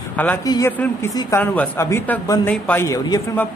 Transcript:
हालांकि ये फिल्म किसी कारणवश अभी तक बन नहीं पाई है और ये फिल्म अब